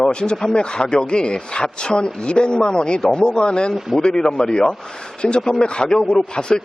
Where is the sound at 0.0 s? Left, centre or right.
Left.